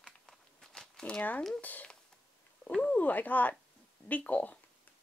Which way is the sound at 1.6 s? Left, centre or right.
Left.